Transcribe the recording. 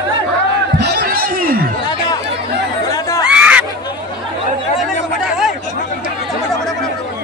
Foul नहीं।